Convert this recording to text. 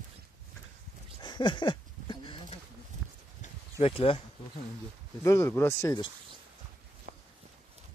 Bekle. Dur dur, burası şeydir.